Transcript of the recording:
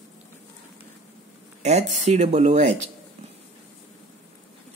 HCOOH.